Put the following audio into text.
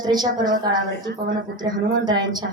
यात्रेच्या पर्व काळावरती पवनपुत्र हनुमंतरायांच्या.